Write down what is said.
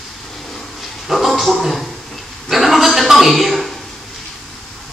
เราต้องทนนะ ดังนั้นมันก็จะต้องอย่างนี้นะ